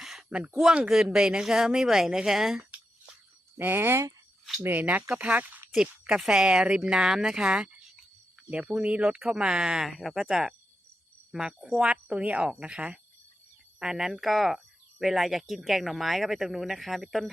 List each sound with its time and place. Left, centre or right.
0.0 s a sound: centre
0.3 s a woman's voice: right
0.9 s speech: centre
3.6 s speech: right
4.8 s a woman's voice: right
6.1 s a woman's voice: centre
13.7 s speech: centre